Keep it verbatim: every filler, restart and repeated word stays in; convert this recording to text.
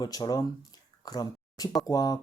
것처럼 그런 핍박과.